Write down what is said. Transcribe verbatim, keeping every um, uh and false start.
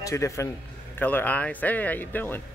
Two different color eyes. Hey, how you doing?